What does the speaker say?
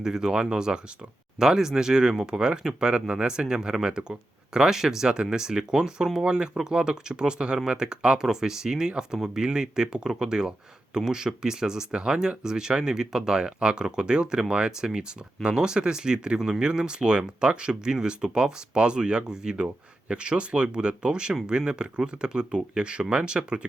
Індивідуального захисту. Далі знежирюємо поверхню перед нанесенням герметику. Краще взяти не силікон формувальних прокладок чи просто герметик, а професійний автомобільний типу крокодила, тому що після застигання звичайний відпадає, а крокодил тримається міцно. Наносити слід рівномірним слоєм, так, щоб він виступав з пазу, як в відео. Якщо слой буде товщим, ви не прикрутите плиту, якщо менше, протікатиме.